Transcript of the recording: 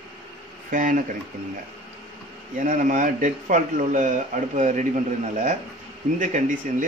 ஃபேனை கனெக்ட் பண்ணுங்கள். ஏன்னா நம்ம டெட் ஃபால்ட்டில் உள்ள அடுப்பை ரெடி பண்ணுறதுனால இந்த கண்டிஷன்லேயே.